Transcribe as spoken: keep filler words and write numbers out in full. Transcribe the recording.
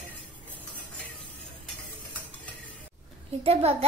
इथं बघा.